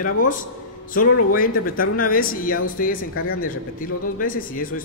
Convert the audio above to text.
Voz. Solo lo voy a interpretar una vez y ya ustedes se encargan de repetirlo dos veces y eso es.